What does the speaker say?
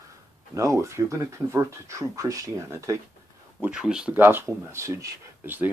No, if you're going to convert to true Christianity, which was the gospel message as they